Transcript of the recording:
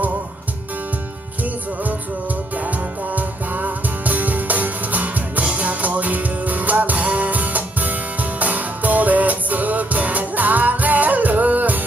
傷つけてた。何かと理由はね、後でつけられる。